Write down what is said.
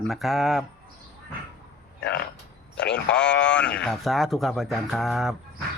นะครับ เจริญพร ครับสาธุครับอาจารย์ครับ